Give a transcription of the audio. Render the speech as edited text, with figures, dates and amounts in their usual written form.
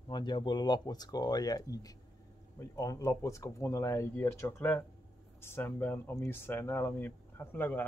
Nagyjából a lapocka aljáig, vagy a lapocka vonaláig ér csak le, szemben a Missile-nál, ami hát legalább